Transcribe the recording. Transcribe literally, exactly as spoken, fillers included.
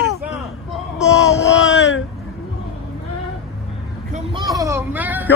Ball one. Come on, man.